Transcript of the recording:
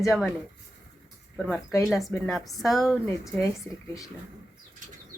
મજામાં ને? પરમાર કૈલાસબેન, આપ સૌને જય શ્રી કૃષ્ણ.